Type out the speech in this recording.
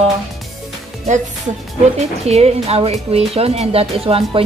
Let's put it here in our equation, and that is 1.